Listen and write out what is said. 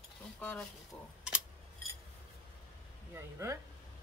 좀 깔아주고 이 아이를.